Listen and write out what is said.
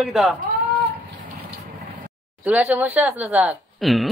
কিতা? থুড়া সমস্যা আছলো স্যার।